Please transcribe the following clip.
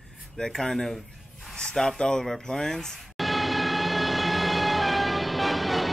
That kind of stopped all of our plans.